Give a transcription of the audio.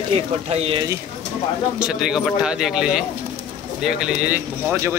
एक पट्ठा ये है जी, छतरी का पट्ठा है, देख लीजिए, देख लीजिए जी, बहुत।